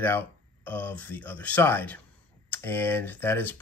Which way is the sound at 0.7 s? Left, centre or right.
Centre.